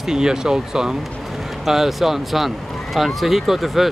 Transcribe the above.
Years old son. And so he got the first.